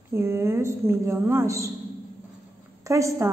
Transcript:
Yüz milyonlar. Kaç tane?